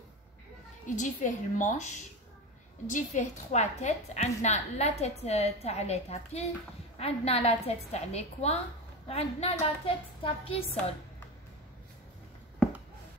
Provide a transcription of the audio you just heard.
يجي فيه ال manche، يجي فيه 3 têtes. عندنا la tête تاع les tapis، عندنا la tête تاع les coins، وعندنا la tête tapis sol.